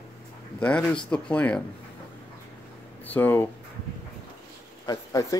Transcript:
That is the plan. So I think.